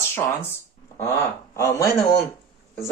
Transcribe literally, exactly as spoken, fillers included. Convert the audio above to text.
Шанс. А, а у мене он.